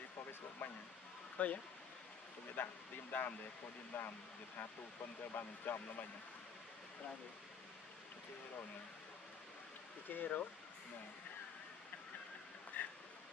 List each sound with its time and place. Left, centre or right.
0.6 s speech: left
5.3 s speech: left
10.0 s speech: left
12.7 s a sound: left